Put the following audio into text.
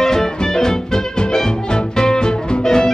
(no speech)